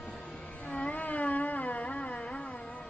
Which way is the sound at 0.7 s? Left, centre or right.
Left.